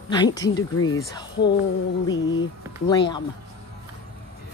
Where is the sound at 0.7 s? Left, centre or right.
Left.